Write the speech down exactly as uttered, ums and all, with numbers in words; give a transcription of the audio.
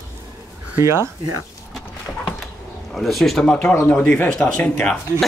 Ja? Ja. La sistematorno di festa senza.